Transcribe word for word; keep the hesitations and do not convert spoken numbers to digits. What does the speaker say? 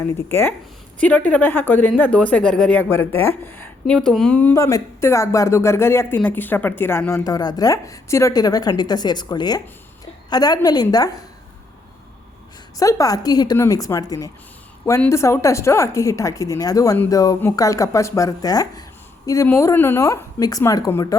ಇದಕ್ಕೆ ಚಿರೋಟಿ ರವೆ ಹಾಕೋದ್ರಿಂದ ದೋಸೆ ಗರ್ಗರಿಯಾಗಿ ಬರುತ್ತೆ. ನೀವು ತುಂಬ ಮೆತ್ತಗಾಗಬಾರ್ದು, ಗರ್ಗರಿಯಾಗಿ ತಿನ್ನೋಕ್ಕೆ ಇಷ್ಟಪಡ್ತೀರಾ ಅನ್ನೋವಂಥವ್ರಾದರೆ ಚಿರೋಟಿ ರವೆ ಖಂಡಿತ ಸೇರಿಸ್ಕೊಳ್ಳಿ. ಅದಾದಮೇಲಿಂದ ಸ್ವಲ್ಪ ಅಕ್ಕಿ ಹಿಟ್ಟನ್ನು ಮಿಕ್ಸ್ ಮಾಡ್ತೀನಿ. ಒಂದು ಸೌಟಷ್ಟು ಅಕ್ಕಿ ಹಿಟ್ಟು ಹಾಕಿದ್ದೀನಿ, ಅದು ಒಂದು ಮುಕ್ಕಾಲು ಕಪ್ಪಷ್ಟು ಬರುತ್ತೆ. ಇದು ಮೂರನ್ನು ಮಿಕ್ಸ್ ಮಾಡ್ಕೊಂಬಿಟ್ಟು.